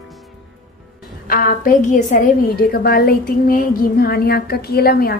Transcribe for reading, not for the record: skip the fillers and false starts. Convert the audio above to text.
අපේ ගිය සැරේ වීඩියෝ එක බලලා ඉතින් මේ ගිම්හානි අක්කා කියලා මේ.